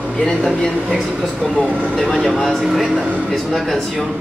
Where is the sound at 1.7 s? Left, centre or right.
Right.